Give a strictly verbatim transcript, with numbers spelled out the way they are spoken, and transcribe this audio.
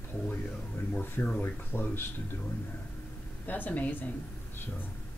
Polio, and we're fairly close to doing that. That's amazing. So.